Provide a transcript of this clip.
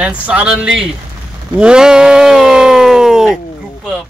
And suddenly, whoa! Grouper.